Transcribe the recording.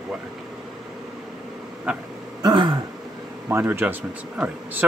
Whack. All right. Minor adjustments. All right. So.